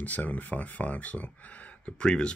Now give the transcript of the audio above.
755. So the previous